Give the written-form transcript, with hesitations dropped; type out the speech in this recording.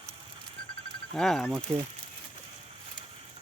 হ্যাঁ, আমাকে।